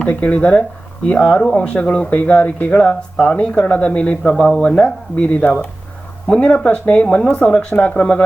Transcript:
ಅಂತ ಕೇಳಿದರೆ, ಈ ಆರು ಅಂಶಗಳು ಕೈಗಾರಿಕೆಗಳ ಸ್ಥಾನೀಕರಣದ ಮೇಲೆ ಪ್ರಭಾವವನ್ನು ಬೀರಿದಾವ. ಮುಂದಿನ ಪ್ರಶ್ನೆ, ಮಣ್ಣು ಸಂರಕ್ಷಣಾ ಕ್ರಮಗಳ.